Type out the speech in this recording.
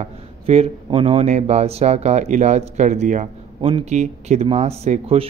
फिर उन्होंने बादशाह का इलाज कर दिया। उनकी खिदमात से खुश।